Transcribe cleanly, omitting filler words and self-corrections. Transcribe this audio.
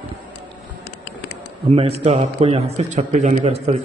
अब मैं इसका आपको यहाँ से छत पे जाने का रास्ता।